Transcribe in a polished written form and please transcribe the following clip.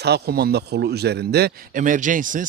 Sağ kumanda kolu üzerinde Emergency.